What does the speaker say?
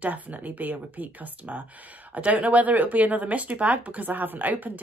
Definitely be a repeat customer. I don't know whether it'll be another mystery bag because I haven't opened